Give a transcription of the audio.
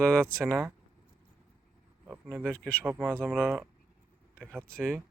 যাচ্ছে না। আপনাদেরকে সব মাছ আমরা দেখাচ্ছি।